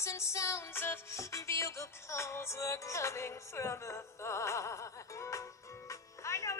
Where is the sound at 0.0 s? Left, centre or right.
Left.